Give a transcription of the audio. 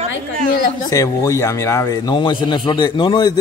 Cebolla, mira, ve. No, ese no es flor de... No, no, es de...